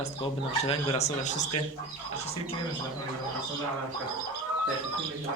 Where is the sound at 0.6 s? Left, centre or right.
Centre.